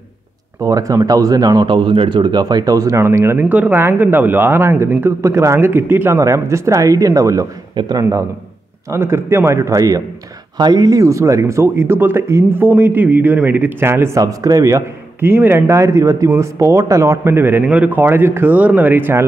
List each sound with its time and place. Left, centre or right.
0.6 s speech: right
3.4 s a man's voice: right
6.1 s speech: right
8.9 s speech: right
10.6 s speech: right
11.6 s a man's voice: right
14.2 s speech: right
15.1 s speech: right
17.6 s speech: right